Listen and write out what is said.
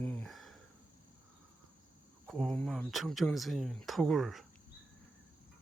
고마음 청정스님 토굴.